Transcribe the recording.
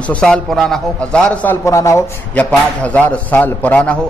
साल पुराना हो, 1000 साल पुराना हो या 5000 साल पुराना हो।